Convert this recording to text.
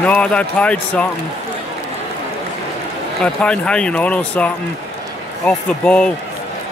No, they paid something. They paid hanging on or something off the ball.